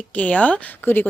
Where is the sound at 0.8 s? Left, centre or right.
Left.